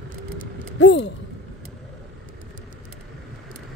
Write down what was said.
Whoa.